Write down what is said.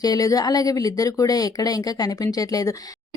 చేయలేదు. అలాగే వీళ్ళిద్దరు కూడా ఎక్కడ ఇంకా కనిపించట్లేదు.